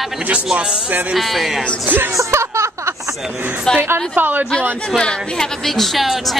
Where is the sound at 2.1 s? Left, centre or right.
Right.